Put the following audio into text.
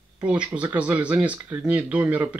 Полочку заказали за несколько дней до мероприятия.